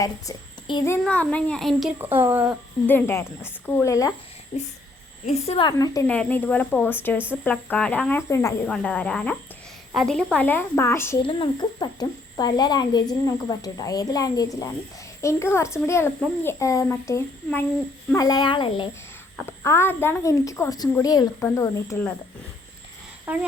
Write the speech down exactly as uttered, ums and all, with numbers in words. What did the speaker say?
വരച്ച്. ഇതെന്ന് പറഞ്ഞാൽ ഞാൻ എനിക്കൊരു ഇതുണ്ടായിരുന്നു സ്കൂളിൽ, മിസ് മിസ്സ് പറഞ്ഞിട്ടുണ്ടായിരുന്നു ഇതുപോലെ പോസ്റ്റേഴ്സ്, പ്ലക്കാർഡ് അങ്ങനെയൊക്കെ ഉണ്ടാക്കി കൊണ്ടുവരാൻ. അതിൽ പല ഭാഷയിലും നമുക്ക് പറ്റും, പല ലാംഗ്വേജിലും നമുക്ക് പറ്റും കേട്ടോ. ഏത് ലാംഗ്വേജിലാണ് എനിക്ക് കുറച്ചും കൂടി എളുപ്പം മറ്റേ മൻ മലയാളമല്ലേ, അപ്പം ആ അതാണ് എനിക്ക് കുറച്ചും കൂടി എളുപ്പം തോന്നിയിട്ടുള്ളത്. അതുകൊണ്ട്.